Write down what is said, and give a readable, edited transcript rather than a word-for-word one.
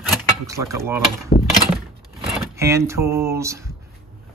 Looks like a lot of hand tools.